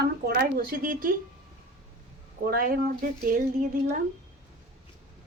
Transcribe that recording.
আমি কড়াই বসিয়ে দিয়েছি, কড়াইয়ের মধ্যে তেল দিয়ে দিলাম।